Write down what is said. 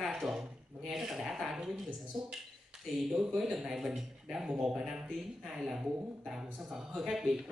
Pha trộn mà nghe rất là đã tai đối với những người sản xuất. Thì đối với lần này mình đã một là nam tiến, hai là muốn tạo một sản phẩm hơi khác biệt.